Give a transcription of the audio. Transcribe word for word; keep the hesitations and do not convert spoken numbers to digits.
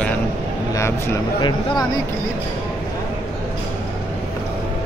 Labs Limited. अंदर आने के लिए।